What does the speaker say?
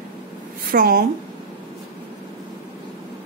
From.